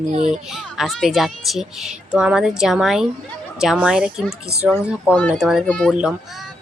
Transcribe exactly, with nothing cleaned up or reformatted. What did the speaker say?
নিয়ে আসতে যাচ্ছে। তো আমাদের জামাই, জামাইরা কিন্তু কিছু অংশ কম নয়, তোমাদেরকে বললাম।